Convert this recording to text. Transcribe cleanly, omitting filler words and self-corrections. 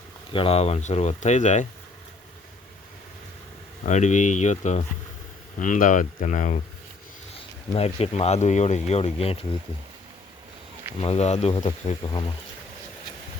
કેળા આવવાની શરૂઆત થઈ જાય. અડવી ગયો તો અમદાવાદ તેના માર્કેટમાં આદુ એવડી એવડી ગેંઠી હતી. આમાં તો આદુ હતો ફેંકો આમાં.